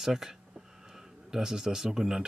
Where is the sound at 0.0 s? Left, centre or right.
Centre.